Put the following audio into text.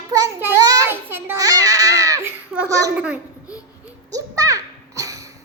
เพื่อนเพื่อนฉันโดน เบาๆหน่อย อีป้า